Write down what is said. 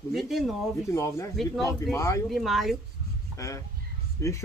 29. 29, né? 29 de maio. De maio. É. E